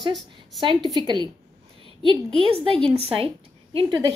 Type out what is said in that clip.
Scientifically. It gives the insight into the